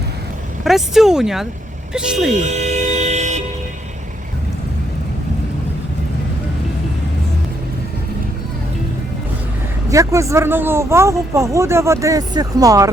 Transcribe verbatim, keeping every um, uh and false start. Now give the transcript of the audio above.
Растюня, пішли. Як ви звернули увагу, погода в Одесі хмарна.